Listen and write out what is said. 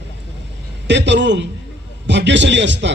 ते तरुण भाग्यशाली असतात.